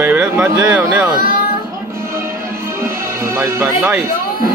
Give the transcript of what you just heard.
Baby, that's my jam now. Night by night.